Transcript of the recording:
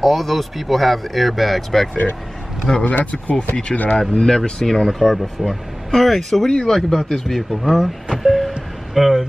All those people have airbags back there. So that's a cool feature that I've never seen on a car before. All right, so what do you like about this vehicle, huh?